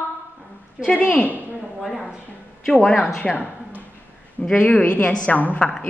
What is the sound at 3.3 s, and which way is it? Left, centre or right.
Speech, centre.